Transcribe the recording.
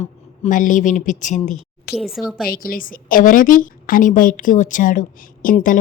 మళ్ళీ వినిపించింది. కేశవ పైకి లేచి ఎవరది అని బయటికి వచ్చాడు. ఇంతలో.